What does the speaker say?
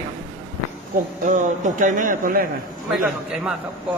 ตกใจไหมตอนแรกอะ ไม่ก็ตกใจมากครับก็